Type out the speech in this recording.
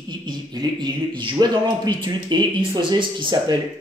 Il jouait dans l'amplitude et il faisait ce qui s'appelle